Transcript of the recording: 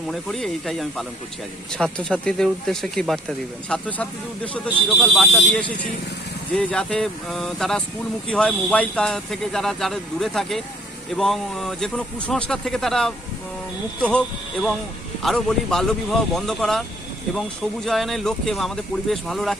মনে করি, এইটাই আমি পালন করছি আজকে। ছাত্রছাত্রীদের উদ্দেশ্যে কি বার্তা দিবেন? ছাত্রছাত্রীদের উদ্দেশ্য তো চিরকাল বার্তা দিয়ে এসেছি যে যাতে তারা স্কুলমুখী হয়, মোবাইল থেকে যারা যারা দূরে থাকে এবং যে কোনো কুসংস্কার থেকে তারা মুক্ত হোক, এবং আরও বলি বাল্যবিবাহ বন্ধ করা এবং সবুজায়নের লক্ষ্যে আমাদের পরিবেশ ভালো রাখতে।